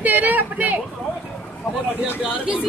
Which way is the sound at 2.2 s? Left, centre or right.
Centre.